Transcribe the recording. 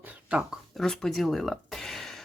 Так, розподілила.